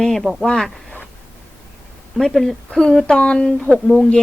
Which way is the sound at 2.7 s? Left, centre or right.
Centre.